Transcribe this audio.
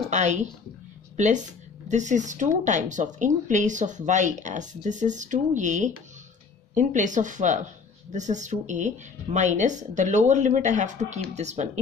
I plus this is 2 times of, in place of y as this is 2a, in place of this is 2a minus the lower limit I have to keep this one.